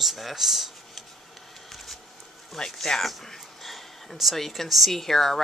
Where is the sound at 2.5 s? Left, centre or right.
Centre.